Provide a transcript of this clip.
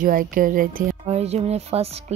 Enjoy कर रहे थे। और जो मैंने फर्स्ट।